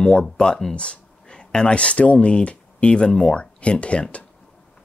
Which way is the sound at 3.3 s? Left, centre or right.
Left.